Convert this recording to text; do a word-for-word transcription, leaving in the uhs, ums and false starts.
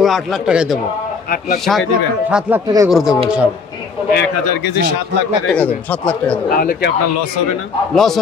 আট লাখ টাকায় দেবো। আট লাখ টাকায় দিবেন? সাত লাখ টাকায় করে দেবো ইনশাআল্লাহ। এক হাজার কেজি সাত লাখ টাকা দেবো, সাত লাখ টাকা দেবো। তাহলে কি আপনার লস হবে না? লস।